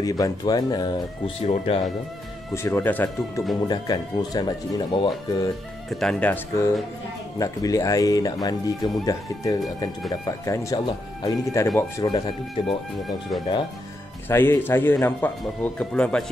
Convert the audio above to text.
Beri bantuan kursi roda ke, kursi roda satu untuk memudahkan pengurusan makcik ni nak bawa ke tandas ke, nak ke bilik air, nak mandi ke, mudah. Kita akan cuba dapatkan, insya-Allah. Hari ni kita ada bawa kursi roda satu, kita bawa menggunakan kursi roda. Saya nampak bahawa keperluan pakcik.